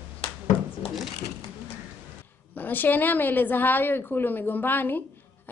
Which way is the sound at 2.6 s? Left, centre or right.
Left.